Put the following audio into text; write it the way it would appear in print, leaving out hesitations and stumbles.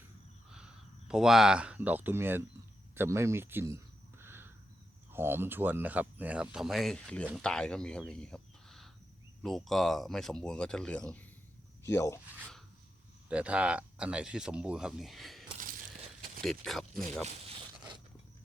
เพราะว่าดอกตัวเมีย จะไม่มีกลิ่น หอมชวนนะครับเนี่ยครับทำให้เหลืองตายก็มีครับอย่างนี้ครับ ลูกก็ไม่สมบูรณ์ก็จะเหลือง เหี่ยว แต่ถ้าอันไหนที่สมบูรณ์ครับนี่ ติดครับนี่ครับ